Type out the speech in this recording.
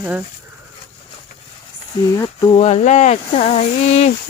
เสียตัวแลกใจ